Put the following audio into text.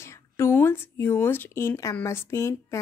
Tools used in MS Paint.